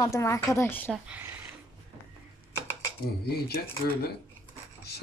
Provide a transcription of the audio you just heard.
Arkadaşlar. Hı, iyice böyle.